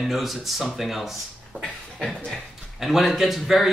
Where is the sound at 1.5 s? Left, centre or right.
Left.